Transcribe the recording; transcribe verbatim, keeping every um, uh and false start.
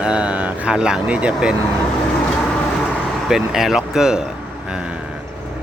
คานหลังนี่จะเป็น เป็น Air Rocker อ่า